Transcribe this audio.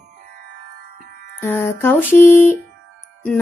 Cauchy.